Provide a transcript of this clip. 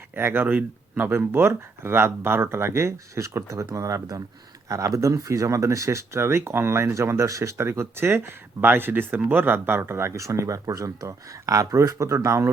11ই November রাত 12টার আগে শেষ করতে হবে তোমাদের আবেদন। আর আবেদন ফি জমা দানের শেষ তারিখ, অনলাইনে জমা দেওয়ার শেষ তারিখ হচ্ছে 22শে ডিসেম্বর রাত 12টার আগে, শনিবার পর্যন্ত। আর প্রবেশপত্র ডাউনলোড।